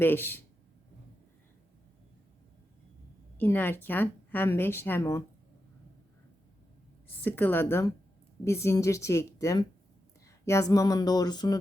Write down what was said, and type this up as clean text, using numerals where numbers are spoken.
5. İnerken hem 5 hem 10. Sıkıladım. Bir zincir çektim. Yazmamın doğrusunu.